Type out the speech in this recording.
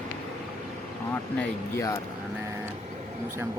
8:11 અને હું સેમ્પલ.